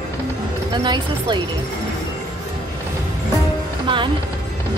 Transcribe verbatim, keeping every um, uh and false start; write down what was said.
The nicest lady. Come on.